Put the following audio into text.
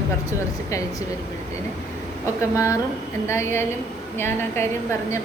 കുറച്ച് കുറച്ച് കഴിച്ച് വരുമ്പോഴത്തേന് ഒക്കെ മാറും. എന്തായാലും ഞാൻ ആ കാര്യം പറഞ്ഞ.